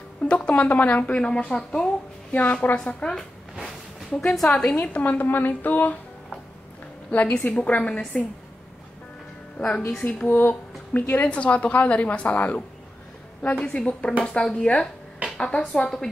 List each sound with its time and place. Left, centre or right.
0.2 s speech: left
2.3 s speech: left
2.8 s speech: centre
3.6 s a sound: centre
4.8 s speech: left
7.1 s speech: left
9.6 s a woman's voice: left
10.0 s speech: left
11.2 s a woman's voice: left